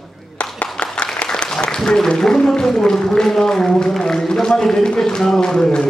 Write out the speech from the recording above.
அப்படி அந்த குடும்பத்துக்கு ஒரு பிள்ளைங்களா ஒவ்வொருத்தரும் இந்த மாதிரி டெடிக்கேஷனான ஒரு.